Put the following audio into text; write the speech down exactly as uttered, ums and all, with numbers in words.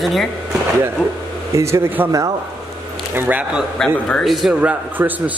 In here? Yeah. He's gonna come out and rap a, rap a verse? He's gonna rap Christmas.